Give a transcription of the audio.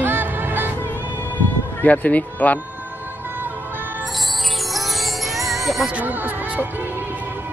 Lihat sini, pelan. Ya, masuk, masuk, masuk.